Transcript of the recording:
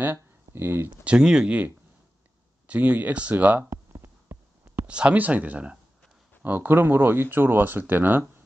이 정의역이 x가 3 이상이 되잖아요. 그러므로 이쪽으로 왔을 때는